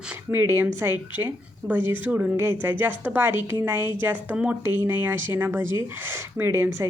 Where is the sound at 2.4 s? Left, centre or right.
Right.